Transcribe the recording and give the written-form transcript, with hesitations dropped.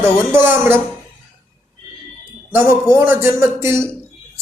இந்த 9ஆம் இடம் நம்ம போன ஜென்மத்தில்.